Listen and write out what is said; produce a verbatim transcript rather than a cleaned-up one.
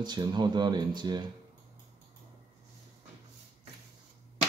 前后都要连接。